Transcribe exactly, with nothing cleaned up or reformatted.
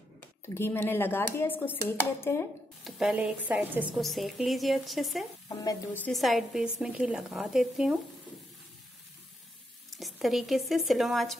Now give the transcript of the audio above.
तो घी मैंने लगा दिया, इसको सेक लेते हैं। तो पहले एक साइड से इसको सेक लीजिए अच्छे से। अब मैं दूसरी साइड भी इसमें घी लगा देती हूँ। इस तरीके से स्लो आंच।